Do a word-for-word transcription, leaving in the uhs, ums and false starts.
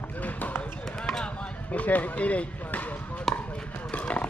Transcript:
Okay, eight eight.